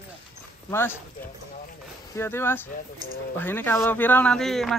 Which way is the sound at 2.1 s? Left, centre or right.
Centre.